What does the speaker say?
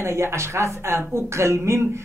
Ashkhaas aan u qalmin.